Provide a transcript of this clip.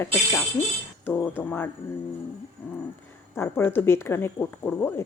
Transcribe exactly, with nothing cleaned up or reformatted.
একটা স্টাফিং। তো তোমার তারপরে তো বেড ক্রামে কোট করবো।